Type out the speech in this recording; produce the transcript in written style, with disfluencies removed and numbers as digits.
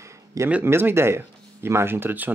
E a mesma ideia, imagem tradicional.